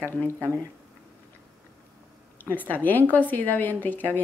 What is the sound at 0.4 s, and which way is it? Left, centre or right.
Speech, left.